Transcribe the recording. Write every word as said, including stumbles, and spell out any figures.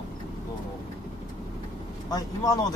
道路。はい、今の。